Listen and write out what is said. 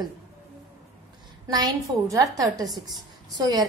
9 4 are 36. So your